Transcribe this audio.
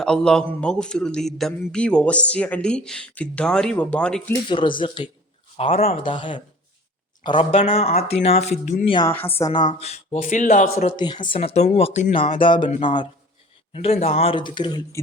அல்லாஹும்ம மக்ஃபிர்லி தம்பி வ வஸ்ஸிஅலி ஃபித்தாரி வ பாரிக்லி ஃபிர் ரிஸ்கி. ஆறாவதாக ரப்பனா ஆத்தினா ஃபி துன்யா ஹசனா வஃபில் ஆஹிரத்தி ஹசனத்தன் வகின்னா அதாபன்னார் என்ற இந்த 6 திக்ர்கள்.